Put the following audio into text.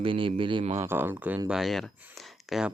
Binibili, mga ka-altcoin buyer. Kaya